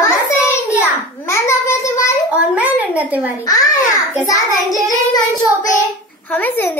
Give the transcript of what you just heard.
नमस्ते इंडिया, मैं नव्या तिवारी और मैं नन्ना तिवारी आए आपके साथ एंटरटेनमेंट शो पे। हमें।